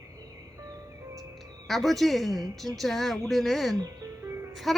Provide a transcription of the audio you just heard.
아버지, 진짜 우리는.